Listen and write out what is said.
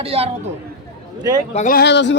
পাগলা হয়ে যাচ্ছি।